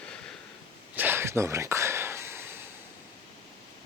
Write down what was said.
Так, добренько.